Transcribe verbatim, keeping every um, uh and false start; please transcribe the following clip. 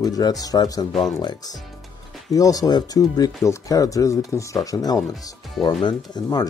with red stripes and brown legs. We also have two brick-built characters with construction elements, Foreman and Margie.